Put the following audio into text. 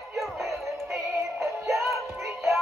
You really need me, just reach out.